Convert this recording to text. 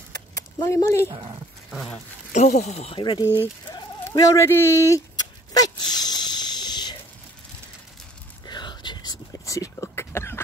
Molly, Molly. Oh, are you ready? We all ready? Fetch! Oh, just Mitzi, look.